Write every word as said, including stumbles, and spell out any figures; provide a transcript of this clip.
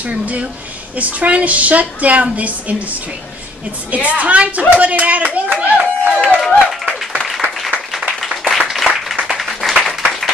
Room do is trying to shut down this industry. It's, it's time to put it out of business.